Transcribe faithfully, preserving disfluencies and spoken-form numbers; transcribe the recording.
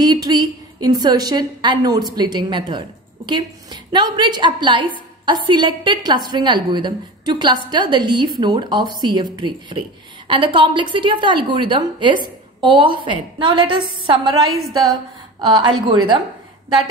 B tree insertion and node splitting method. Okay. Now Bridge applies a selected clustering algorithm to cluster the leaf node of C F tree. And the complexity of the algorithm is O of n. Now let us summarize the uh, algorithm. That